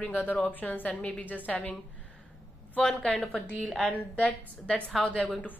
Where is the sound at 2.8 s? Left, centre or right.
Centre.